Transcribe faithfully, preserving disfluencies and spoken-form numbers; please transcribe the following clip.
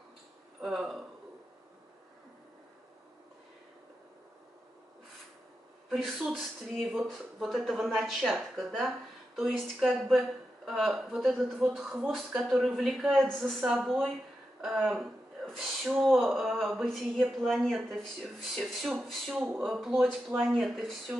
В присутствии вот, вот этого начатка, да, то есть как бы э, вот этот вот хвост, который влекает за собой э, все э, бытие планеты, всю, всю, всю, всю плоть планеты, всю.